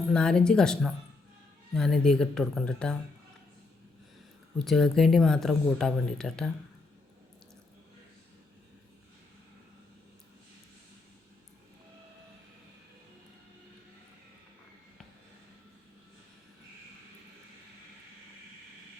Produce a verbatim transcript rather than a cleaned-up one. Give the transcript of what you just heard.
നാലഞ്ച് കഷ്ണം ഞാൻ ഇതിലേക്ക് ഇട്ട് കൊടുക്കുന്നുണ്ട് കേട്ടോ. ഉച്ചക്കൊക്കെ വേണ്ടി മാത്രം കൂട്ടാൻ വേണ്ടിയിട്ടാ.